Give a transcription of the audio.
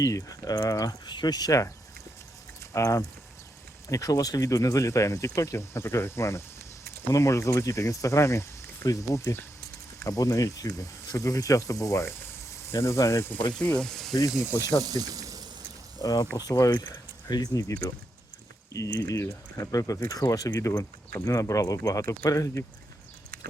І що ще? Якщо ваше відео не залітає на TikTok, наприклад, як в мене, воно може залетіти в Інстаграмі, в Фейсбуці або на Ютубі, що дуже часто буває. Я не знаю, як це працює, різні площадки просувають різні відео. І, наприклад, якщо ваше відео там не набрало багато переглядів,